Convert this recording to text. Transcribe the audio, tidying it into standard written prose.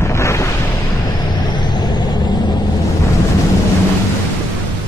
(no speech)